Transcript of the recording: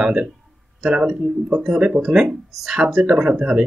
আমাদের। তাহলে আমাদের কি করতে হবে? প্রথমে সাবজেক্টটা বসাতে হবে।